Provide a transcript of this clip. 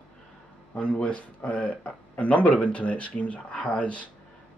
And with a number of internet schemes has